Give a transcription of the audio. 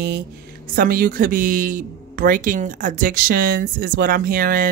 Some of you could be breaking addictions is what I'm hearing.